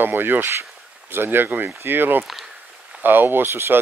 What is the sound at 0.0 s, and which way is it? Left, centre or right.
Speech, right.